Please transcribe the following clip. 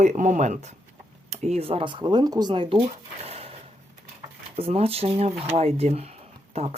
Момент. І зараз хвилинку знайду значення в гайді. Так.